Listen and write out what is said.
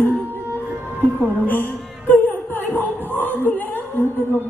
พี่ขอร้อง กูอยากตายของพ่อกูแล้ว นะเป็นลม